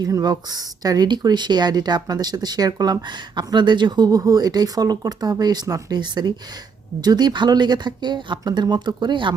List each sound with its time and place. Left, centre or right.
0.0 s speech: right
6.0 s speech: right